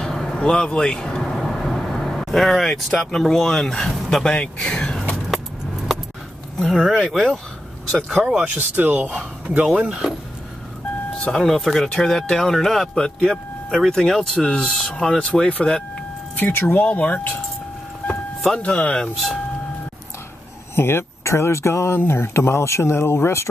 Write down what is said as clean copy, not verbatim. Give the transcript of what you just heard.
Lovely. All right, stop number one, the bank. All right, well, looks like the car wash is still going. So I don't know if they're going to tear that down or not, but yep, everything else is on its way for that future Walmart. Fun times. Yep, trailer's gone. They're demolishing that old restaurant.